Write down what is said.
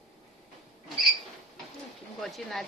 苹果进来。